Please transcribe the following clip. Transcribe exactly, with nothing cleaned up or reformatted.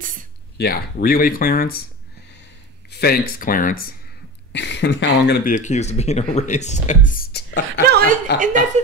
Yeah, really, Clarence? Thanks, Clarence. Now I'm gonna be accused of being a racist. No, and, and that's the